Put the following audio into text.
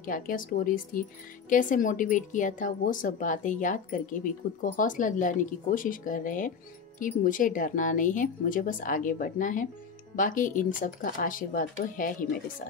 क्या क्या स्टोरीज थी, कैसे मोटिवेट किया था, वो सब बातें याद करके भी खुद को हौसला दिलाने की कोशिश कर रहे हैं कि मुझे डरना नहीं है, मुझे बस आगे बढ़ना है, बाकी इन सब का आशीर्वाद तो है ही मेरे साथ।